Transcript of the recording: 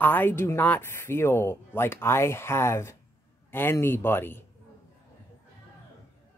I do not feel like I have anybody.